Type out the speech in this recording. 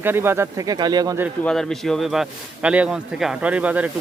পাইকারি বাজার থেকে কালিয়াগঞ্জের একটু বাজার বেশি হবে, বা কালিয়াগঞ্জ থেকে আটোয়ারির বাজার একটু।